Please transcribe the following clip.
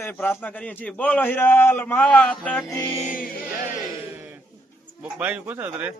પ્રાર્થના કરીએ છીએ. બોલો હિરલ માત કી જય. બાઈ કોછા રે.